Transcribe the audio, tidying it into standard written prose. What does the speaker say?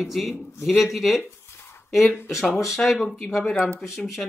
ধীরে ধীরে এর সমস্যা এবং কিভাবে রামকৃষ্ণ মিশন।